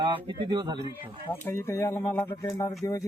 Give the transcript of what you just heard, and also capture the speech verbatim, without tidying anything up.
किती दिवस झाले तिथं? आता इथे यायला मला तर ते दिवस.